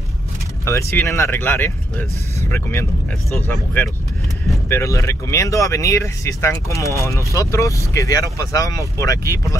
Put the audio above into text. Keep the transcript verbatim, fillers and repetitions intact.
A ver si vienen a arreglar, ¿eh? Les recomiendo estos agujeros. Pero les recomiendo a venir si están como nosotros, que diario pasábamos por aquí, por la